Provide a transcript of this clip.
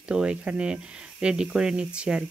তো এখানে রেডি করে নিচ্ছি আর।